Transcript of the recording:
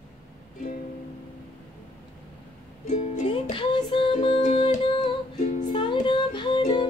देखा ज़माना सारा भरम।